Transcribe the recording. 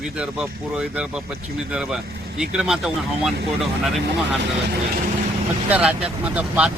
विदर्भ, पूर्व विदर्भ, पश्चिम विदर्भ इकडे मात्र हवामान कोरडं होणार आहे म्हणून हा अंदाज आहे. फक्त राज्यात मात्र 5.